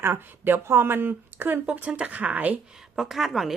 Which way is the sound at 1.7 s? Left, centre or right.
Centre.